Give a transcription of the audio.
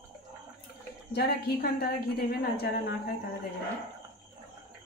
যারা ঘি খান তারা ঘি দেবেন, আর যারা না খায় তারা দেবেন না।